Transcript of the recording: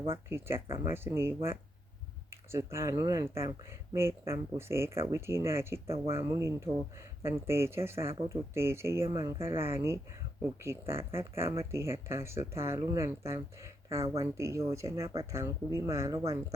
Dāvaggicakkamasanīva sudāruṇantaṃ, mettambusekavidhinā jitavā munindo, tantejasā bhavatu te jayamaṅgalāni. Ukkhittakhaggamatihatthasudāruṇantaṃ, dhāvantiyojanapathaṅgulimālavantaṃ,